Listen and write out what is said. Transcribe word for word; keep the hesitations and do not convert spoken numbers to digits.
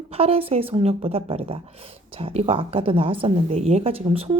팔에서의 속력보다 빠르다. 자, 이거 아까도 나왔었는데 얘가 지금 속